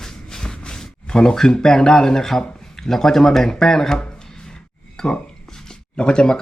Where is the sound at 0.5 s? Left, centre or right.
Left.